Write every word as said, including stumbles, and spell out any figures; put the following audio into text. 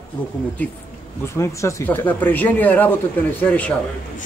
Локомотив. Господин Кошарски, С напрежение работата не се решава.